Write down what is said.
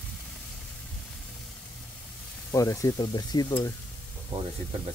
Pobrecito el vecino. Pobrecito el vecino.